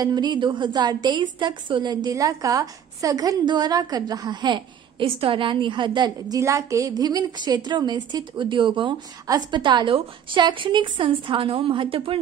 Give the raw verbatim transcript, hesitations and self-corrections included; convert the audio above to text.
जनवरी दो हज़ार तेईस तक सोलन जिला का सघन दौरा कर रहा है। इस दौरान यह दल जिला के विभिन्न क्षेत्रों में स्थित उद्योगों, अस्पतालों, शैक्षणिक संस्थानों, महत्वपूर्ण।